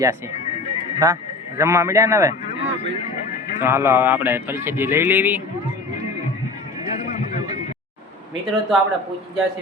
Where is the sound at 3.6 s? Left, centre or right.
Centre.